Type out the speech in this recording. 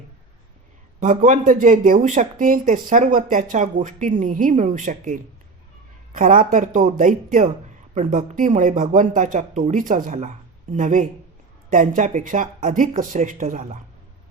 भगवंत जे देऊ शकतील ते सर्व त्याच्या गोष्टींनीही मिळू शकेल. खरा तर तो दैत्य, पण भक्तीमुळे भगवंताच्या तोडीचा झाला, नव्हे, त्यांच्यापेक्षा अधिक श्रेष्ठ झाला.